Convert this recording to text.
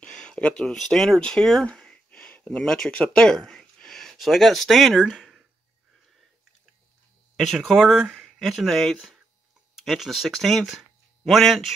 I got the standards here and the metrics up there. So I got standard, inch and a quarter, inch and an eighth, inch and a 16th, 1 inch.